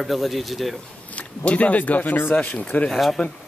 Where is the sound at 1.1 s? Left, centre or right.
Left.